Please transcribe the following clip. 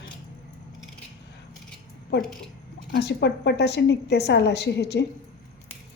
अशी पटपट अशी निघते साल अशी ह्याची.